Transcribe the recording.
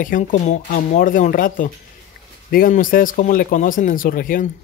Región como amor de un rato. Díganme ustedes cómo le conocen en su región.